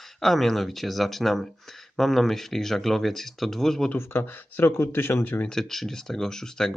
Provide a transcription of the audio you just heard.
A mianowicie zaczynamy. Mam na myśli żaglowiec, jest to dwuzłotówka z roku 1936.